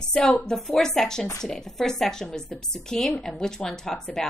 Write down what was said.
So the four sections today. The first section was the Psukim, and which one talks about